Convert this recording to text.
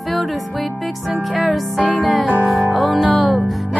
Filled with Weet-Bix and kerosene and oh no.